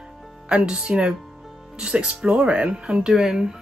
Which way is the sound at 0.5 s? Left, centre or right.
Right.